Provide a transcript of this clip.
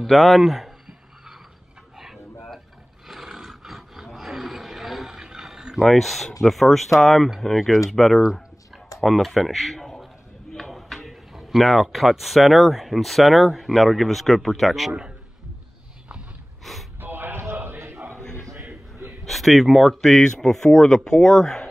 Done. Nice the first time, and it goes better on the finish. Now cut center and center, and that'll give us good protection. Steve marked these before the pour.